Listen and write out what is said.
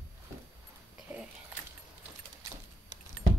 Okay.